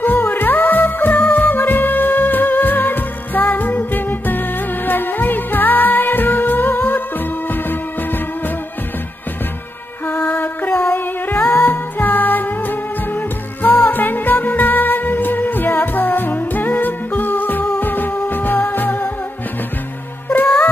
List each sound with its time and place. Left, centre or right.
0.0 s music: left
10.0 s music: left
20.2 s music: left